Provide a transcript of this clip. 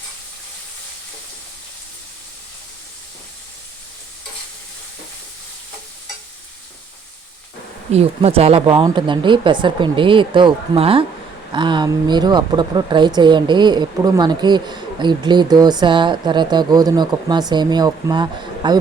ఈ ఉప్మా చాలా బాగుంటుందండి. పెసరపిండితో ఉప్మా మీరు అప్పుడప్పుడు ట్రై చేయండి. ఎప్పుడు మనకి ఇడ్లీ, దోశ, తర్వాత గోధుమ ఉప్మా, సేమియా ఉప్మా అవి.